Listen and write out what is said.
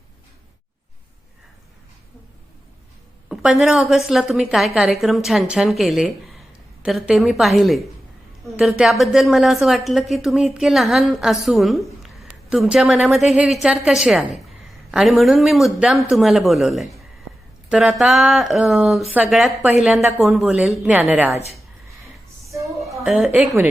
15 ऑगस्टला तुम्ही काय कार्यक्रम छान छान केले, तर ते मी पाहिले. तर त्याबद्दल मला असं वाटलं की तुम्ही इतके लहान असून तुमच्या मनामध्ये हे विचार कसे आले आणि म्हणून मी मुद्दाम तुम्हाला बोलवलंय. तर आता सगळ्यात पहिल्यांदा कोण बोलेल? ज्ञानराज. एक मिनिट.